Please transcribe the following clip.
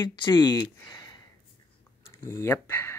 Yep.